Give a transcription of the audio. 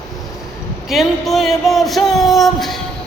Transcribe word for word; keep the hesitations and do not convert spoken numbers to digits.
কিন্তু এবছর।